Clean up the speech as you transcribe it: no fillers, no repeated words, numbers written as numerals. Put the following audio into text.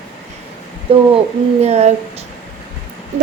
তো।